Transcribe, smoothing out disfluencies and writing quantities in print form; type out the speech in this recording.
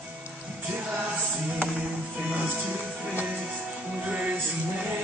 Till I see you face to face, grace.